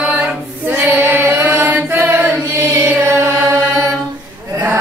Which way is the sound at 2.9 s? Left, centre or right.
Right.